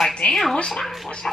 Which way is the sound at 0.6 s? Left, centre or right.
Left.